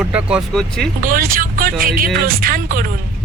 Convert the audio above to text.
রোডটা ক্রস করছি। গোলচক্কর থেকে প্রস্থান করুন।